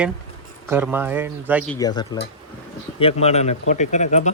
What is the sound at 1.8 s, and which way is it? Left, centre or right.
Speech, centre.